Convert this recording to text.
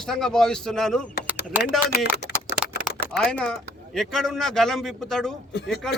భావిస్తున్నాను. రెండవది, ఆయన ఎక్కడున్నా గలం విప్పుతాడు, ఎక్కడ.